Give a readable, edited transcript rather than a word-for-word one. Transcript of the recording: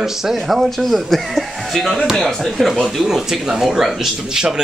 Say, how much is it? See, another thing I was thinking about doing was taking that motor out and just shoving it.